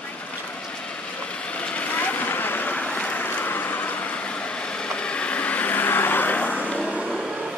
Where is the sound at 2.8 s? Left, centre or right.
Left.